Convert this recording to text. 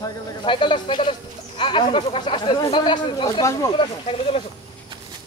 সাইকেলটা সাইকেলটা আসো আসো আসো আসো, চলে আসো, সাইকেলে চলে আসো।